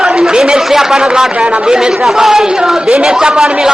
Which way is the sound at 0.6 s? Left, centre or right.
Centre.